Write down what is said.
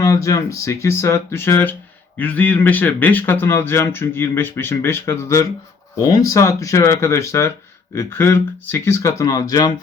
Alacağım. 8 saat düşer. %25'e 5 katını alacağım. Çünkü 25 5'in 5 katıdır. 10 saat düşer arkadaşlar. 40 8 katını alacağım.